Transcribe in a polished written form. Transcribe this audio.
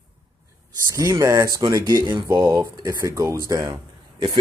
Ski Mask gonna get involved if it goes down. If